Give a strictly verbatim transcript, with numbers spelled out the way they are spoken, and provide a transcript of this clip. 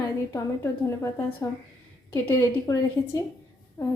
আর এদিকে টমেটো, ধনেপাতা সব কেটে রেডি করে রেখেছি।